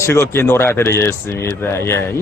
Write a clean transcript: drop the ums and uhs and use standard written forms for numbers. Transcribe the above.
즐겁게 놀아드리겠습니다. 예.